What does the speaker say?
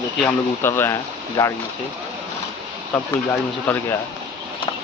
देखिए हम लोग उतर रहे हैं गाड़ी में से, सब कोई गाड़ी में से उतर गया है।